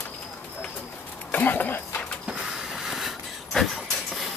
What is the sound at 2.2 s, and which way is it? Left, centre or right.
Vehicle, centre.